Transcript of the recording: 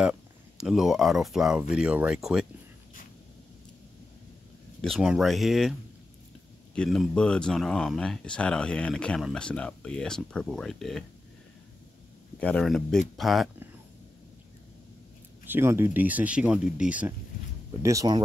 Up a little autoflower video right quick. This one right here, getting them buds on her arm, man. It's hot out here and the camera messing up. But yeah, some purple right there. Got her in a big pot. She gonna do decent. She gonna do decent. But this one